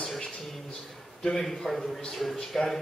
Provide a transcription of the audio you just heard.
Research teams, doing part of the research, guiding.